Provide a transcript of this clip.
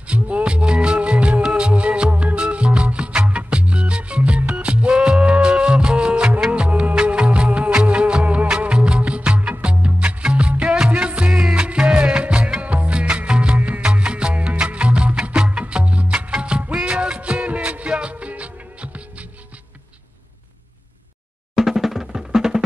Oh, oh. Whoa, oh, oh, oh. Can't you see? Can't you see? We are still in captivity.